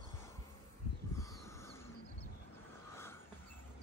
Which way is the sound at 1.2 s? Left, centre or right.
Centre.